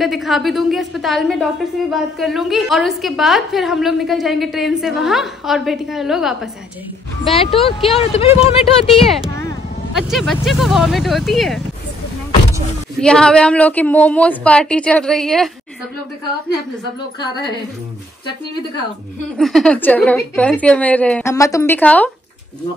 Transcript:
दिखा भी दूंगी अस्पताल में, डॉक्टर से भी बात कर लूंगी और उसके बाद फिर हम लोग निकल जाएंगे ट्रेन से वहाँ और बेटी का लोग वापस आ जाएंगे। बैठो, क्या और तुम्हें भी वॉमिट होती है? अच्छे बच्चे को वॉमिट होती है। यहाँ पे हम लोग की मोमोज पार्टी चल रही है। सब लोग दिखाओ अपने अपने, सब लोग खा रहे हैं, चटनी भी दिखाओ। चलो फ्रेंड्स ये मेरे। अम्मा तुम भी खाओ।